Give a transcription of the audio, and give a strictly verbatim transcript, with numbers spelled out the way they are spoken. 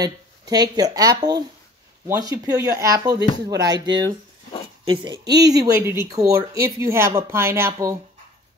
Take your apple. Once you peel your apple, this is what I do. It's an easy way to decor if you have a pineapple.